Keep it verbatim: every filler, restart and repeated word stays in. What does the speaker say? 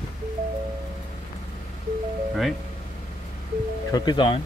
Right? Truck is on.